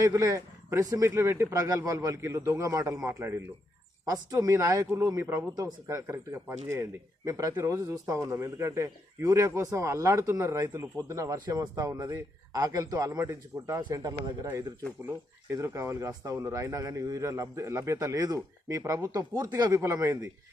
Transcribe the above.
నాయకులే ప్రెస్ మీట్లు పెట్టి ప్రగల్భాలు పలికిళ్ళు, దొంగ మాటలు మాట్లాడిళ్ళు. ఫస్ట్ మీ నాయకులు, మీ ప్రభుత్వం కరెక్ట్గా పనిచేయండి. మేము ప్రతిరోజు చూస్తూ ఉన్నాం. ఎందుకంటే యూరియా కోసం అల్లాడుతున్నారు రైతులు. పొద్దున వర్షం వస్తూ ఉన్నది, ఆకలితో అలమటించుకుంటా సెంటర్ల దగ్గర ఎదురు చూపులు ఎదురు కావాలి కాస్తూ ఉన్నారు. అయినా కానీ యూరియా లభ్యత లేదు. మీ ప్రభుత్వం పూర్తిగా విఫలమైంది.